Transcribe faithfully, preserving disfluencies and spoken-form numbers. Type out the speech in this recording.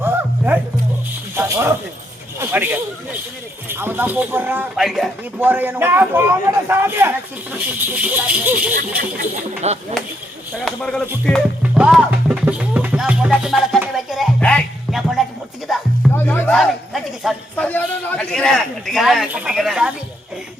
ஏய், வாடிங்க. அவன் தான் கூப்பிடுறான். வாடிங்க. நீ போற என்ன? நான் போகல சாமி. சிரிச்சு சிரிச்சு சிரிச்சு. பிரகாசமா இருக்கல குட்டி. ஓ, நான் பொண்டாட்டி மேல கண்ணு வைக்கிறேன். ஏய். என் பொண்டாட்டி புடிச்சுக்குதா? சாமி, கட்டிக்க சாமி. சரியான நாட்டு. கட்டிக்கிறேன், கட்டிக்கிறேன், கட்டிக்கிறேன். சாமி.